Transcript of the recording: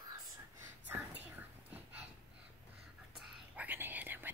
Something. We're gonna hit him with.